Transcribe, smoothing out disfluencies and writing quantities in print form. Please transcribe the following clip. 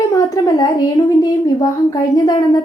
മാത്രമല്ല, രേണുവിന്റെയും വിവാഹം കഴിഞ്ഞതാണെന്ന.